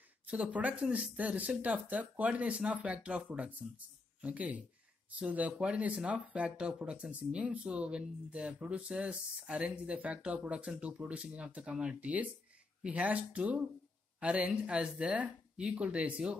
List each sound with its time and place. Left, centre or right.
0.3 s speech: right